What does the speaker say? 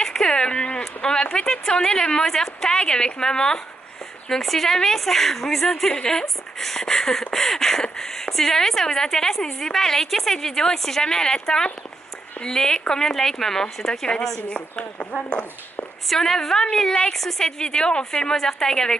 Que on va peut-être tourner le Mother Tag avec maman. Donc si jamais ça vous intéresse, si jamais ça vous intéresse, n'hésitez pas à liker cette vidéo et si jamais elle atteint les... Combien de likes, maman? C'est toi qui vas décider. Je sais pas, 20 000. Si on a 20 000 likes sous cette vidéo, on fait le Mother Tag avec